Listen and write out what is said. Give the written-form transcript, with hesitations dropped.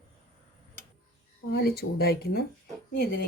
പാല് ചൂടായിക്കുന്നു. ഇനി ഇതിലേക്ക്